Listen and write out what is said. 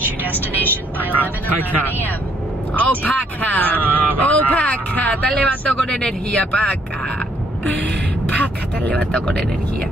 Your destination by 11:11 a.m. Oh, Paca. Oh, Paca. Te has levantado con energía, Paca. Paca, te has levantado con energía.